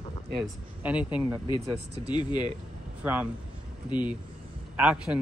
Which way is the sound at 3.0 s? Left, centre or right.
Centre.